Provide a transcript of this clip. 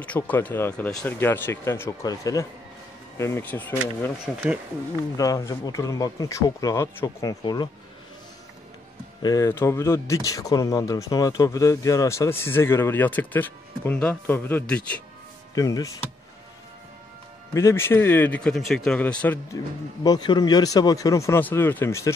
Çok kaliteli arkadaşlar. Gerçekten çok kaliteli. Övmek için söylemiyorum. Çünkü daha önce oturdum baktım, çok rahat, çok konforlu. Torpido dik konumlandırmış. Normal torpido diğer araçlarda size göre böyle yatıktır. Bunda torpido dik. Dümdüz. Bir de bir şey dikkatimi çekti arkadaşlar. Bakıyorum, Yaris'e bakıyorum, Fransa'da üretilmiştir.